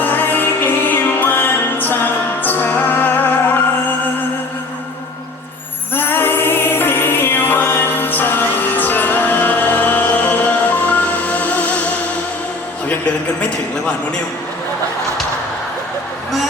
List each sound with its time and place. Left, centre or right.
0.0 s music: left
5.9 s music: left